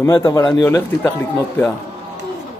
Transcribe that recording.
אומרת, אבל אני הולכת איתך לקנות פאה.